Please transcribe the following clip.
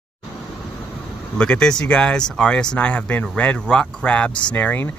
Look at this, you guys. Arias and I have been red rock crab snaring.